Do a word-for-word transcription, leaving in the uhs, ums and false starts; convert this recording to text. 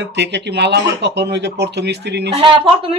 থেকে কি মালামাল কখন ওই যে প্রথম স্ত্রী নিছে? হ্যাঁ, প্রথম।